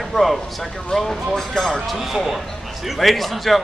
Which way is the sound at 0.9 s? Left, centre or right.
Centre.